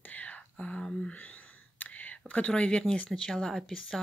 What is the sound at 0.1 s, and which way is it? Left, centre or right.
Whispering, left.